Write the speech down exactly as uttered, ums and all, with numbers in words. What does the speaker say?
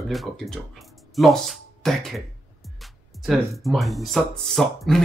一個叫做 Lost Decade，即係迷失十年。